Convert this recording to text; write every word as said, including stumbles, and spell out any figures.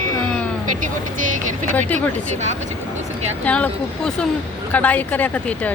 പെട്ടി പൊട്ടിച്ചേ. പെട്ടി പൊട്ടിച്ച്. ഞങ്ങൾ കുപ്പൂസും കടായിക്കറിയൊക്കെ തീറ്റ.